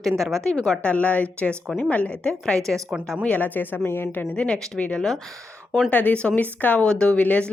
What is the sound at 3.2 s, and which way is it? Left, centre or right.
Speech, left.